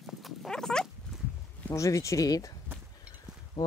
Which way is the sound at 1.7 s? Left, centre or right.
Left.